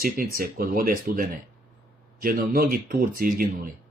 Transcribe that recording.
Sitnice kod vode studene, đe mnogi Turci izginuli.